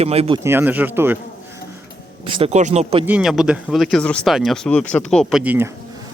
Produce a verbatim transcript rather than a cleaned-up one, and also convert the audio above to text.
Майбутнє, я не жартую. Після кожного падіння буде велике зростання, особливо після такого падіння.